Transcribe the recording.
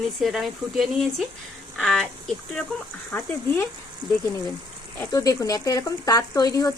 শিরাটা আমি ফুটিয়ে নিয়েছি, আর একটু এরকম হাতে দিয়ে দেখে নেবেন। এত দেখুন একটা এরকম তার তৈরি হচ্ছে।